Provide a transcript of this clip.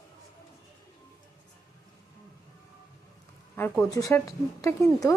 আর কচু শাকটা কিন্তু